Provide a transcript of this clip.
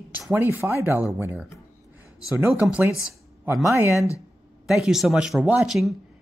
$25 winner. So no complaints on my end. Thank you so much for watching.